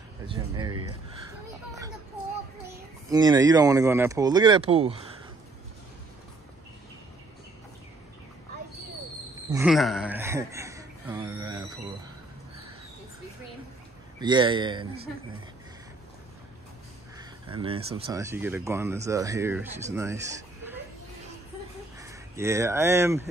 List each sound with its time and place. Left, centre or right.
0.7 s speech: right
3.1 s speech: centre
9.5 s a sound: centre
14.2 s speech: centre
17.2 s a sound: centre
17.8 s speech: centre
21.9 s speech: centre